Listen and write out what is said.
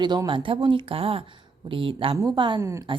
너무 많다 보니까 우리 나무반,